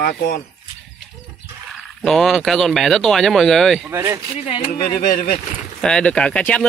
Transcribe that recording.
Ba con. Đó, cá giòn bẻ rất to nhá mọi người ơi. Về đi. Về đi, về đi, về. Đây, được cả cá chép nữa.